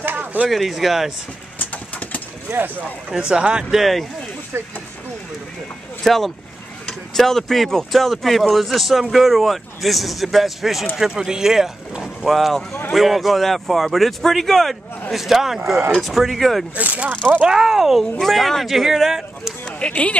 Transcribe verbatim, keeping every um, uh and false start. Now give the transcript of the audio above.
Look at these guys. Yes. It's a hot day. Tell them. Tell the people. Tell the people. Is this something good or what? This is the best fishing trip of the year. Wow. We yes. won't go that far, but it's pretty good. It's darn good. It's pretty good. It's darn, oh, Whoa, man, did you hear that? He